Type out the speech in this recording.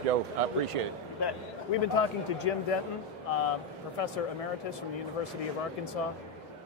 Joe. I appreciate it. We've been talking to Jim Denton, Professor Emeritus from the University of Arkansas.